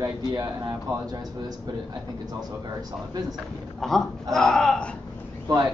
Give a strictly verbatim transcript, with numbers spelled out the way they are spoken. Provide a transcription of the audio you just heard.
Idea, and I apologize for this, but it, I think it's also a very solid business idea. Uh-huh. Uh, but.